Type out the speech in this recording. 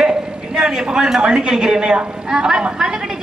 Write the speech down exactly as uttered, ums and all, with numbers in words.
என்ன நீ எப்ப மாதிரி என்ன மல்லிக்கை நிக்கிற என்னையா? மல்லு கட்டி.